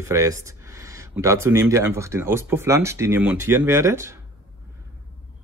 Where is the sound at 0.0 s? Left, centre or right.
Centre.